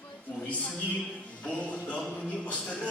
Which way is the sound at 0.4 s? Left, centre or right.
Left.